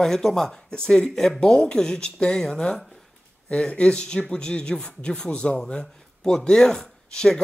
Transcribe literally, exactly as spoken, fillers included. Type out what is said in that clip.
Retomar. É bom que a gente tenha, né, esse tipo de difusão, né? Poder chegar.